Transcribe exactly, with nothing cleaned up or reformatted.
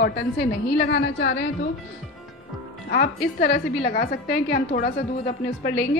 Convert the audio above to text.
Cotton से नहीं लगाना चाह रहे हैं तो आप इस तरह से भी लगा सकते हैं कि हम थोड़ा सा दूध अपने उस पर लेंगे।